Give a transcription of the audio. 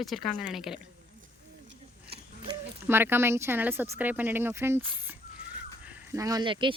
வச்சுருக்காங்கன்னு நினைக்கிறேன். மறக்காமல் எங்கள் சேனலை சப்ஸ்கிரைப் பண்ணிவிடுங்க ஃப்ரெண்ட்ஸ். நாங்கள் வந்து.